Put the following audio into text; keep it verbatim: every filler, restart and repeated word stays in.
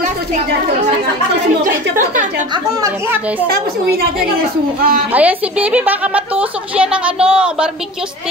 Tapos mo, ketchup, ketchup. Akong mag-ihap Guys. Tapos uwi natin yung suka. Ayan si Bibi, baka matusok siya ng ano, barbecue stick.